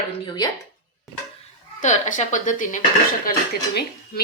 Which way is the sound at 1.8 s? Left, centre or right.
Left.